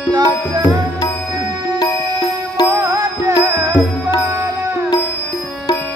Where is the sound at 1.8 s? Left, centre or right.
Left.